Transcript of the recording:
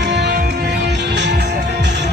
(no speech)